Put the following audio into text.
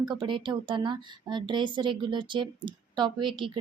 कपडे ठेवताना dress रेग्युलरचे top एकीकडे.